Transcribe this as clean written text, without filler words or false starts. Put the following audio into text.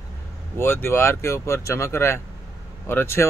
वो दीवार के ऊपर चमक रहा है और अच्छे।